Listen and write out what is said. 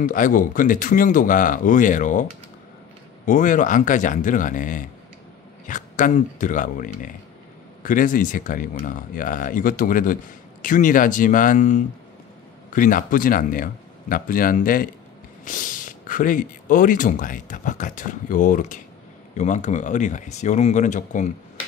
아이고, 근데 투명도가 의외로 안까지 안 들어가네. 약간 들어가 버리네. 그래서 이 색깔이구나. 야, 이것도 그래도 균일하지만 그리 나쁘진 않네요. 나쁘진 않은데 크랙 얼이 좀 가 있다. 바깥으로 요렇게 요만큼 얼이 가 있어. 요런 거는 조금.